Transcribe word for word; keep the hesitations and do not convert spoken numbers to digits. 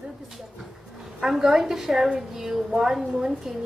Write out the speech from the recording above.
I'm going to share with you one Moonkini.